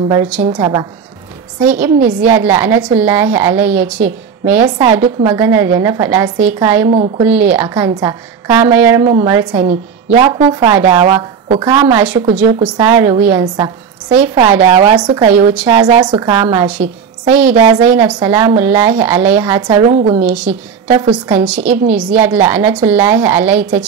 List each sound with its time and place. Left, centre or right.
0.1 s a woman's voice: centre
6.9 s a woman's voice: right
7.2 s a woman's voice: centre; by 20.3 s right
21.3 s a woman's voice: centre